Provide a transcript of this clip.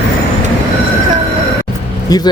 Hier.